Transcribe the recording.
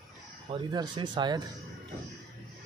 और इधर से शायद।